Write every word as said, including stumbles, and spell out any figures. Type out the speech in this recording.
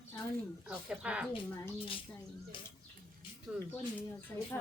เอานี่ เอาแค่ภาพ ถุงมาเนี่ยใส่ อืม ก้นเนี่ยใส่